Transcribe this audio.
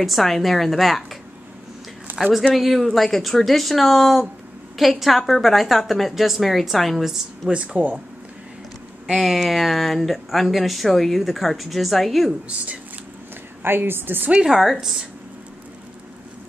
Sign there in the back. I was going to use like a traditional cake topper, but I thought the Just Married sign was cool. And I'm going to show you the cartridges I used. I used the Sweethearts.